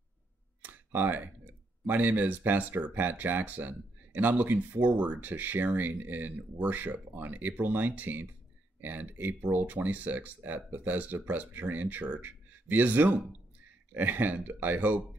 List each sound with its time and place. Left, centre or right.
0.6 s speech: right